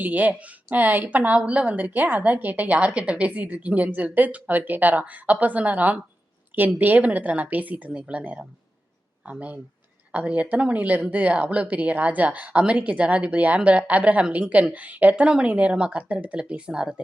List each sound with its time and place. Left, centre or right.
0.0 s a woman's voice: right